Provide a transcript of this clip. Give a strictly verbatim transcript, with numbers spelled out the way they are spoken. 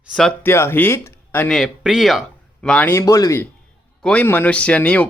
સત્ય, હિત અને પ્રિય વાણી બોલવી. કોઈ મનુષ્યની.